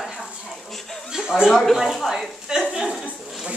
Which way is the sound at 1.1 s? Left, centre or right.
Centre.